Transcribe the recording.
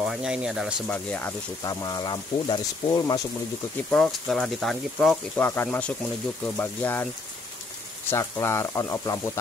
Bawahnya ini adalah sebagai arus utama lampu dari spool masuk menuju ke kiprok. Setelah ditahan kiprok itu akan masuk menuju ke bagian saklar on off lampu.